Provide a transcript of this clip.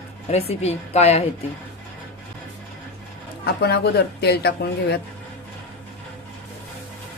Recipe काय आहे ती. आपण अगोदर तेल टाकून घेऊयात.